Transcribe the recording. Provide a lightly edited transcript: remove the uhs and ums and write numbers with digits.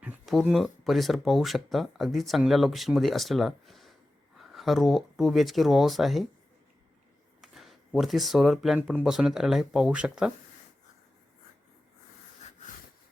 पूर्ण परिसर पाहू शकता. अगदी चांगल्या लोकेशनमध्ये असलेला हा 2 BHK row house आहे. वरती सोलर प्लॅन पण बसवण्यात आलेला आहे, पाहू शकता.